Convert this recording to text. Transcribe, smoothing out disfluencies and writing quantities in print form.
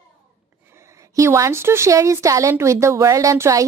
He wants to share his talent with the world and try